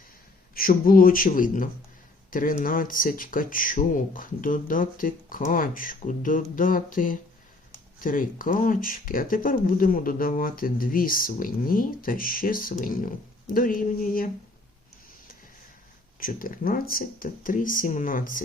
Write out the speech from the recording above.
Щоб було очевидно. 13 качок, додати качку, додати 3 качки. А тепер будемо додавати 2 свині та ще свиню. Дорівнює 14 та 3 – 17.